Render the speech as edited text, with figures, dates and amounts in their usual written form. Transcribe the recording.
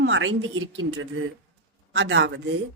மறைந்து இருக்கின்றது. அதாவது.